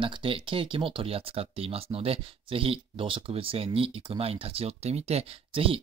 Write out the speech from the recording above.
なくてケーキも取り扱っていますので、ぜひ動植物園に行く前に立ち寄ってみて、ぜひ。